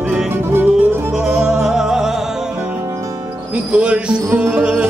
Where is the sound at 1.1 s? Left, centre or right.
Centre.